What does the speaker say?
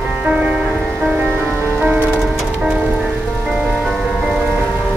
(no speech)